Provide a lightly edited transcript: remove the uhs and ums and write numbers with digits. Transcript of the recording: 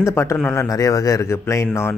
இந்த பட்டர் நான்லாம் நிறைய வகை இருக்குது. பிளைன் நான்,